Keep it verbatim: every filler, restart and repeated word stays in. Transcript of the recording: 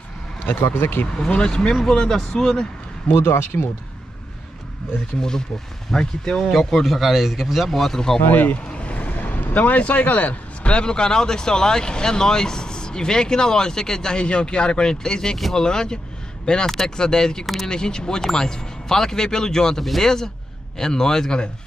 Aí troca isso aqui. O volante mesmo volante da sua, né? Muda, eu acho que muda. Esse aqui muda um pouco. Aqui tem um... Aqui é o cor do jacaré, esse aqui é fazer a bota do cowboy. Aí. Então é isso aí, galera. Se inscreve no canal, deixa seu like, é nóis. E vem aqui na loja, você que é da região aqui, área quarenta e três, vem aqui em Rolândia. Vem nas Texas dez aqui, que o menino é gente boa demais. Fala que veio pelo Jonathan, beleza? É nóis, galera.